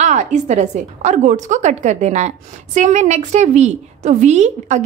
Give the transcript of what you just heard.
R इस तरह से, और गोट्स को कट कर देना है। Same way next है वी, तो वी.